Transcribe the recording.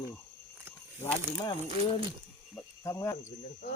หลานสิมามื้ออื่นทำงานขึ้นจัง